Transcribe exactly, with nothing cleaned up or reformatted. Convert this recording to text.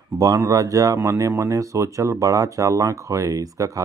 बान राजा मने मने सोचल बड़ा चालाक है। इसका।